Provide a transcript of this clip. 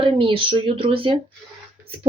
Перемішую, друзі.